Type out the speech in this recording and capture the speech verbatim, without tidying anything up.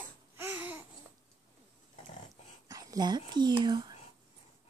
I love you.